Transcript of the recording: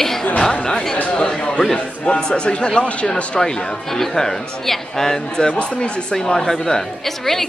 No, brilliant. So you spent last year in Australia with your parents. Yeah. And what's the music scene like over there? It's really